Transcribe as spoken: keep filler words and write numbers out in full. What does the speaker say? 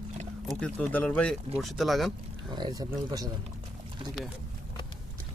ওকে, তো দেলোয়ার ভাই বড়শিতে লাগান। আপনার ওই পাশে যান। ঠিক আছে।